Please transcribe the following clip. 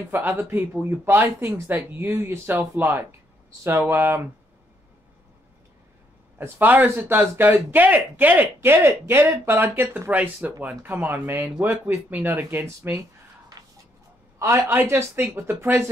For other people, you buy things that you yourself like. So, as far as it does go, get it, get it, get it, get it. But I'd get the bracelet one. Come on, man. Work with me, not against me. I just think with the